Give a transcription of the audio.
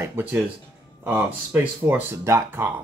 Which is spaceforce.com.